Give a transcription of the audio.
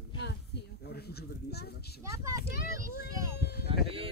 Ah, sì, È un rifugio bellissimo, noi ci siamo stati.